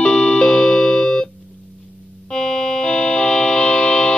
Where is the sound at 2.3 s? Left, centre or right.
Left.